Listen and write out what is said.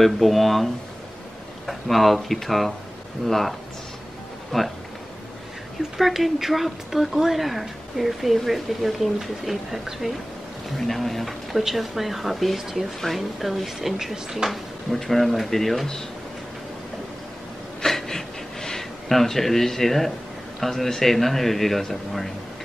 Buwang, mahal kita, lots. What? You freaking dropped the glitter! Your favorite video games is Apex, right? Right now, yeah. Which of my hobbies do you find the least interesting? Which one of my videos? No, I'm sure. Did you say that? I was gonna say none of your videos are boring.